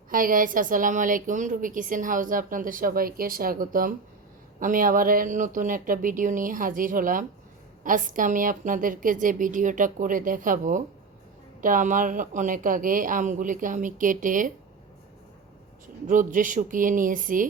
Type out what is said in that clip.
Hi guys, আসসালামু আলাইকুম। Ruby kitchen হাউসে আপনাদের সবাইকে স্বাগতম। আমি আবার নতুন একটা ভিডিও নিয়ে হাজির হলাম। আজকে আমি আপনাদেরকে যে ভিডিওটা করে দেখাবো, এটা আমার অনেক আগে আমগুলিকে আমি কেটে রোদ্রে শুকিয়ে নিয়েছি।